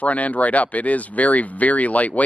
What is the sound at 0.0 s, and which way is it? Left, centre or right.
Speech, left.